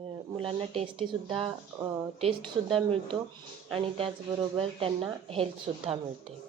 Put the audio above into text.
मुलांना टेस्टसुद्धा मिळतो आणि त्याचबरोबर त्यांना हेल्थसुद्धा मिळते.